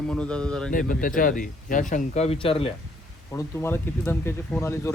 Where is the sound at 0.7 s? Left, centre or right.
Left; by 4.9 s centre.